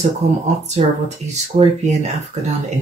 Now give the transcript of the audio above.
Ze komen achter wat een scorpion heeft gedaan in.